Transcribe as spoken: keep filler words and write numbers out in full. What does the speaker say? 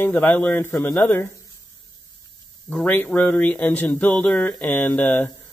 That I learned from another great rotary engine builder and uh,